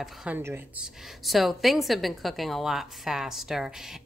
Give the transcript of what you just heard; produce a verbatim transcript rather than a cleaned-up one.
hundreds. So things have been cooking a lot faster.